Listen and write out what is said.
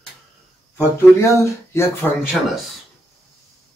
Factorial یک function است.